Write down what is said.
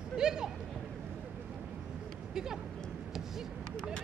Hiko! Hiko!